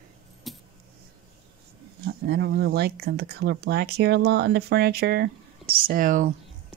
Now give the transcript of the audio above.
I don't really like the color black here a lot in the furniture, so.